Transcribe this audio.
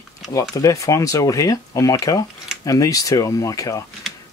Like the left ones are all here on my car, and these two on my car.